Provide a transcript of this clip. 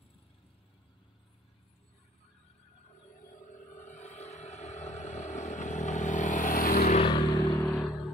(no speech)